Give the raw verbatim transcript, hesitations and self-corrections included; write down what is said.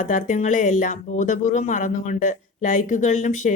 യാഥാർത്ഥ്യങ്ങളെയെല്ലാം ബോധപൂർവം മറന്നുകൊണ്ട് ലൈക്കുകളിലും.